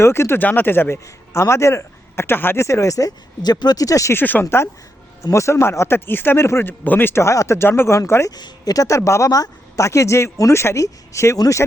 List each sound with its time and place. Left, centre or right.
0.0 s speech: left
2.6 s speech: left
3.4 s speech: left
4.1 s speech: left
8.4 s speech: left
9.0 s speech: left